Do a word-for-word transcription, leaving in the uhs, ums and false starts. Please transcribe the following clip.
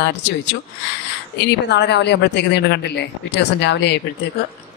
അരച്ച് വെച്ചു. ഇനിയിപ്പോൾ നാളെ രാവിലെ ആകുമ്പോഴത്തേക്ക് നിങ്ങൾ കണ്ടില്ലേ, പിറ്റേ ദിവസം രാവിലെ ആയപ്പോഴത്തേക്ക്.